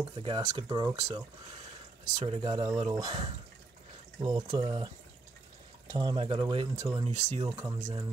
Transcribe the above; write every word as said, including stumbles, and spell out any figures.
The gasket broke, so I sort of got a little, little uh, time. I gotta wait until a new seal comes in.